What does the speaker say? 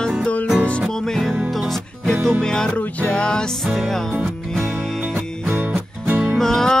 Los momentos que tú me arrullaste a mí.